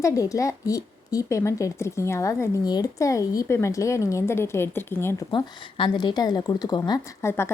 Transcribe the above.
டேட்டில் இ பேமெண்ட் எடுத்திருக்கீங்க, அதாவது நீங்கள் எடுத்த இ பேமெண்ட்லேயே நீங்கள் எந்த டேட்டில் எடுத்திருக்கீங்கன்னு இருக்கும். அந்த டேட்டை அதில் கொடுத்துக்கோங்க. அது பக்கத்தில்.